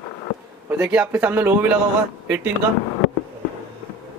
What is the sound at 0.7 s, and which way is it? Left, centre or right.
A man's voice, centre.